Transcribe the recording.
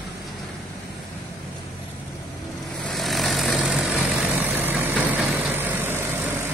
(no speech)